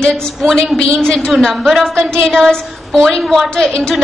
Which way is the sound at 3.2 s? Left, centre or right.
Centre.